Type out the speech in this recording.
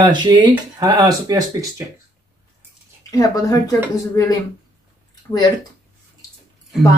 Sophia speaks Czech. Yeah, but her Czech is really weird.